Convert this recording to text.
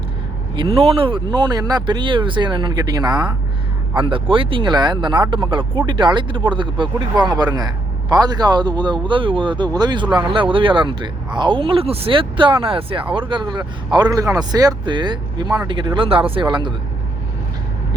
இன்னொன்று என்ன பெரிய விஷயம் என்னென்னு கேட்டிங்கன்னா, அந்த குவைத்திங்களை இந்த நாட்டு மக்களை கூட்டிகிட்டு அழைத்துட்டு போகிறதுக்கு இப்போ கூட்டிகிட்டு போவாங்க பாருங்கள், பாதுகாப்பு உதவி சொல்லுவாங்கள்ல, உதவியாளர்ன்ட்டு, அவங்களுக்கும் சேர்த்தான அவர்களுக்கான சேர்த்து விமான டிக்கெட்டுகளும் இந்த அரசே வழங்குது.